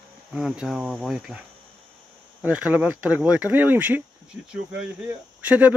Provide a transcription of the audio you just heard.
ها انت هو بغا يطلع، راه يقلب على الطريق، بغا يطلع. فين يمشي؟ مشي تشوف يا يحيى. واش هذا؟